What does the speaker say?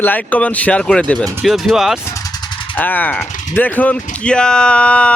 Like comment share করে দেবেন। প্রিয় ভিউয়ার্স, দেখুন কিয়া।